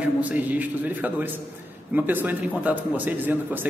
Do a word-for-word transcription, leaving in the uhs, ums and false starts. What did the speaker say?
Com seis dígitos verificadores. E uma pessoa entra em contato com você dizendo que você